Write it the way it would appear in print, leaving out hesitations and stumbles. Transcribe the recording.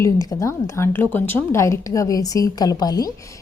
ఉంది కదా, దాంట్లో కొంచెం డైరెక్ట్గా వేసి కలపాలి.